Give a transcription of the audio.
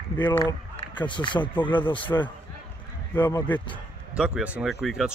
Bilo, kad se sad pogleda sve, veoma bitno. Tako, ja sam rekao igračima.